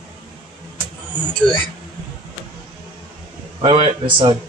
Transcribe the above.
Okay. Wait, wait, this side.